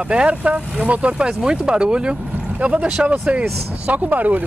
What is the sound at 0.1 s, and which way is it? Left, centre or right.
Speech, right.